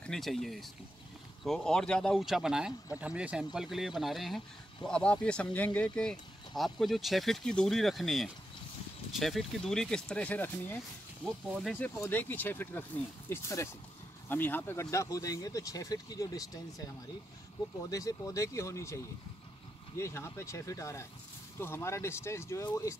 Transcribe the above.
रखनी चाहिए इसकी, तो और ज़्यादा ऊंचा बनाएं, बट हम ये सैंपल के लिए बना रहे हैं। तो अब आप ये समझेंगे कि आपको जो 6 फीट की दूरी रखनी है, 6 फीट की दूरी किस तरह से रखनी है, वो पौधे से पौधे की 6 फीट रखनी है। इस तरह से हम यहाँ पे गड्ढा खोदेंगे तो 6 फीट की जो डिस्टेंस है हमारी वो पौधे से पौधे की होनी चाहिए। ये यहाँ पे 6 फीट आ रहा है, तो हमारा डिस्टेंस जो है वो इस